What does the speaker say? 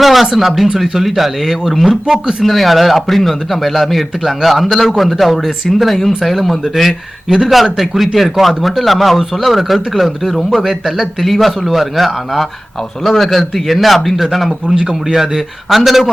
கமலஹாசன் அப்படின்னு சொல்லிட்டாலே ஒரு முற்போக்கு சிந்தனையாளர் அப்படின்னு வந்துட்டு நம்ம எல்லாருமே எடுத்துக்கலாங்க. அந்த அளவுக்கு வந்துட்டு அவருடைய சிந்தனையும் செயலும் வந்துட்டு எதிர்காலத்தை குறித்தே இருக்கும். அது மட்டும் இல்லாம அவர் சொல்ல வர கருத்துக்களை வந்துட்டு ரொம்பவே தெள்ள தெளிவா சொல்லுவாருங்க. ஆனா அவர் சொல்ல வர கருத்து என்ன அப்படின்றத நம்ம புரிஞ்சிக்க முடியாது. அந்த அளவுக்கு.